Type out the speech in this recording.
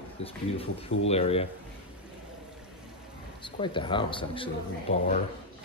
This beautiful pool area. It's quite the house, actually. A bar.